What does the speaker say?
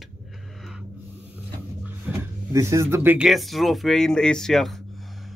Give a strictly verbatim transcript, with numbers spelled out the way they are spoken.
This is the biggest ropeway in the Asia.